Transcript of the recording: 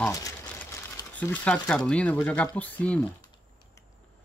Ó, substrato Carolina eu vou jogar por cima.